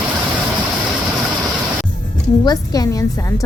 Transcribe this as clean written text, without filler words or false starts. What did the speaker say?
West Canyon Santa.